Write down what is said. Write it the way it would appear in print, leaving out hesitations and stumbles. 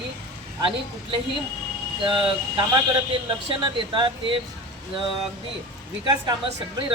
आणि कुठल्याही कामाकडे ते लक्ष न देता ते अगदी विकास कामं सगळी.